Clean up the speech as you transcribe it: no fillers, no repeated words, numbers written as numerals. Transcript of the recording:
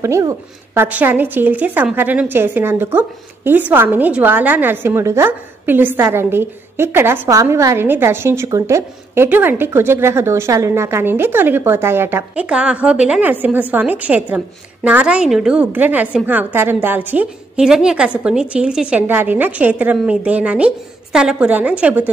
వక్షాన్ని చీల్చి సంహరణం చేసినందుకు ఈ స్వామిని జ్వాలా నరసింహుడుగా పిలుస్తారండి. ఇక్కడ స్వామివారిని దర్శించుకుంటే ఎటువంటి కుజగ్రహ దోషాలున్నా కానివ్వండి తొలగిపోతాయట. ఇక అహోబిల నరసింహస్వామి క్షేత్రం. నారాయణుడు ఉగ్ర నరసింహ అవతారం దాల్చి హిరణ్యకశిపుని చీల్చి చెండాడిన క్షేత్రం ఇదేనని స్థల పురాణం చెబుతుంది.